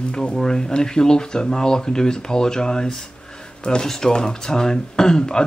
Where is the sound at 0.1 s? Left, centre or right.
Left.